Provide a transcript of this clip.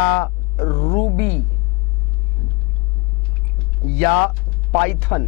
Ruby या Python.